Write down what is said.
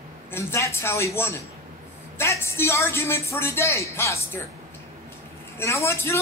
And that's how he won him. That's the argument for today, Pastor. And I want you to